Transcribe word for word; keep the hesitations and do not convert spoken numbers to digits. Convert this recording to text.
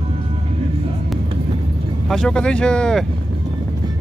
橋岡選手。